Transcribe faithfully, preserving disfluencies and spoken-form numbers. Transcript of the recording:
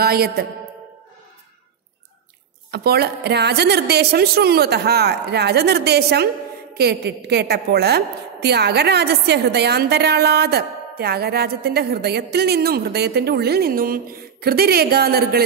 യത്. അപ്പോൾ രാജനിർദ്ദേശം ശൃണ്വതഃ, രാജനിർദ്ദേശം കേട്ടി കേട്ടപ്പോൾ ത്യാഗരാജസ്യ ഹൃദയാന്തരാളാത്, ത്യാഗരാജത്തിന്റെ ഹൃദയത്തിൽ നിന്നും, ഹൃദയത്തിന്റെ ഉള്ളിൽ നിന്നും കൃതിരേഖാ നിർഗളി.